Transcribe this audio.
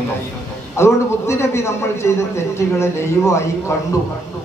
അതുകൊണ്ട് മുത്തുനബി നമ്മൾ ചെയ്ത തെറ്റുകളെ ലൈവായി കണ്ടു.